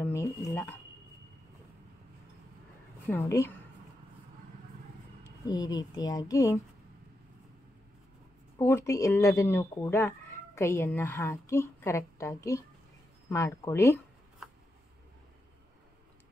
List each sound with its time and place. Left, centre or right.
0.0 s a sound: centre
3.1 s speech: centre
5.5 s speech: centre
8.5 s speech: centre